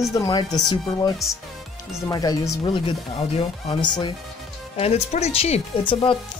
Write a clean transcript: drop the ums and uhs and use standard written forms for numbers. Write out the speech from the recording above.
This is the mic, the Superlux. This is the mic I use. Really good audio, honestly. And it's pretty cheap. It's about